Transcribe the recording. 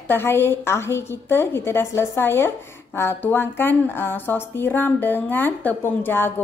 Terakhir akhir kita dah selesai ya. Tuangkan sos tiram dengan tepung jagung.